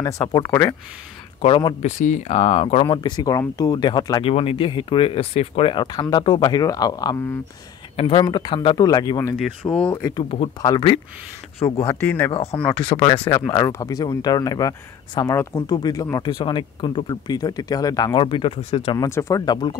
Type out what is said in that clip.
মানে ছাপৰ্ট কৰে। গৰমত বেছি গৰমটো দেহত লাগিব নিদিয়ে, সেইটোৰে ছেভ কৰে আৰু ঠাণ্ডাটো বাহিৰৰ এনভাইৰনমেণ্টত ঠাণ্ডাটো লাগিব নিদিয়ে। চ' এইটো বহুত ভাল ব্ৰিড। চ' গুৱাহাটী নাইবা অসম নৰ্থ ইষ্টৰ পৰা আছে আৰু ভাবিছে উইণ্টাৰ নাইবা ছামাৰত কোনটো ব্ৰিড ল'ম, নৰ্থ ইষ্টৰ কাৰণে কোনটো ব্ৰিড হয়, তেতিয়াহ'লে ডাঙৰ ব্ৰিডত হৈছে German shepherd double.